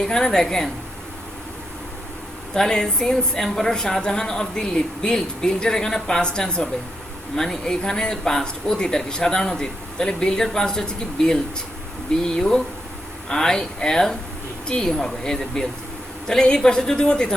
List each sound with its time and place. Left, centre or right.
0.0 s a woman's voice: centre
2.6 s a woman's voice: centre